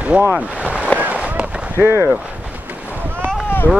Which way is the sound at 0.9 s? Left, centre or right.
Right.